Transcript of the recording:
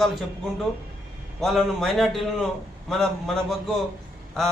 చెప్పుకుంటూ వాళ్ళను మైనార్టీలను మన బగ్గు.